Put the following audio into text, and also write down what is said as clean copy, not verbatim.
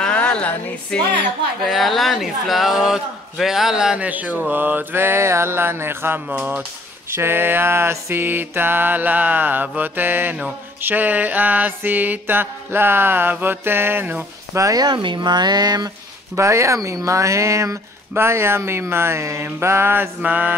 על הניסים ועל הנפלאות ועל הנשועות ועל הנחמות שעשית לאבותינו, שעשית לאבותינו בימים ההם, בימים ההם, בימים ההם, בזמן.